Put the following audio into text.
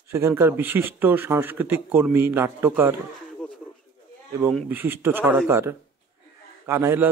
সেখানকার বিশিষ্ট সাংস্কৃতিক কর্মী, নাট্যকার এবং বিশিষ্ট ছড়াকার কানাইলাল।